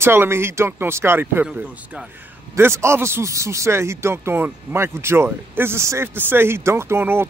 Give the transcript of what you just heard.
Telling me he dunked on Scottie Pippen. Dunked on Scottie. There's others who said he dunked on Michael Jordan. Is it safe to say he dunked on all